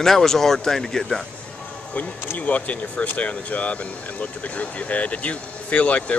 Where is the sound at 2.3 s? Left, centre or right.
Left.